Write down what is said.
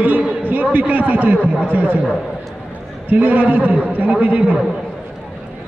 सब विकास আছে। अच्छा अच्छा। चलिए राजेश जी, चालू कीजिए भाई।